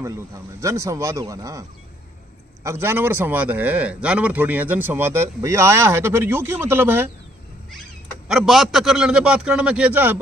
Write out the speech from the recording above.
मिलूं था मैं, जन संवाद होगा ना। अब जानवर संवाद है, जानवर थोड़ी है, जन संवाद है। भाई आया है तो फिर यो क्या मतलब है? अरे बात तो कर लेने दे, बात करने में क्या जा।